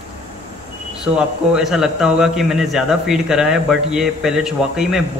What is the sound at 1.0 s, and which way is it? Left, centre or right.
A man's voice, centre.